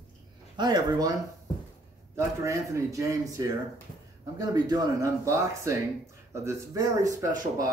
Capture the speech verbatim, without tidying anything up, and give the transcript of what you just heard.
Hi everyone, Doctor Anthony James here. I'm gonna be doing an unboxing of this very special box.